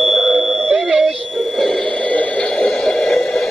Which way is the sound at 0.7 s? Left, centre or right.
Centre.